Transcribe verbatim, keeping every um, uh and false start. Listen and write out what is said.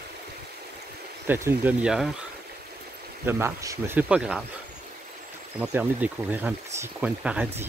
Peut-être une demi-heure de marche, mais c'est pas grave. Ça m'a permis de découvrir un petit coin de paradis.